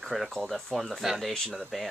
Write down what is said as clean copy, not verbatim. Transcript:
Critical to form the foundation of the band.